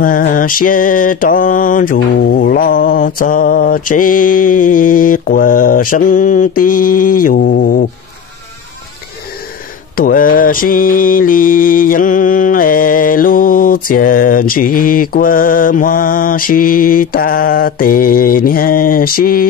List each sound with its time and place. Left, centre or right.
0.0 s mantra: left
9.9 s mantra: left